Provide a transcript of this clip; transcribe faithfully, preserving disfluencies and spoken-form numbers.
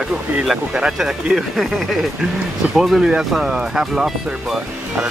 Y la cucaracha de aquí. Supposedly that's a half lobster, but I don't.